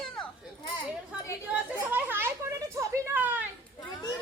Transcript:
সবাই হাই করে, এটা ছবি নয়।